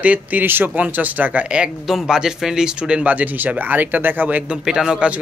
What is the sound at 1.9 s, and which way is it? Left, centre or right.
Speech, centre.